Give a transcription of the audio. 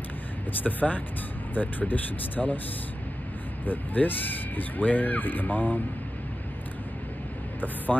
It's the fact that traditions tell us that this is where the Imam, the